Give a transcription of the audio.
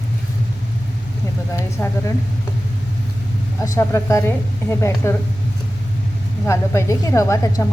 हे बघा, हे साधारण अशा प्रकारे हे बॅटर झालं पाहिजे की रवा त्याच्यामध्ये.